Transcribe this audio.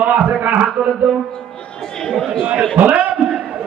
আছে কার হাত তোলেন তো? বলেন।